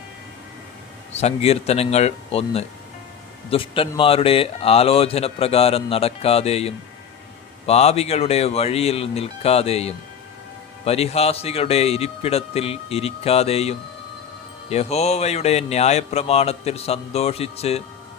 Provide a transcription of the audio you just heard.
സങ്കീർത്തനങ്ങൾ 1. ദുഷ്ടന്മാരുടെ ആലോചനപ്രകാരം നടക്കാതെയും പാപികളുടെ വഴിയിൽ നിൽക്കാതെയും പരിഹാസികളുടെ ഇരിപ്പിടത്തിൽ ഇരിക്കാതെയും യഹോവയുടെ ന്യായപ്രമാണത്തിൽ സന്തോഷിച്ച്.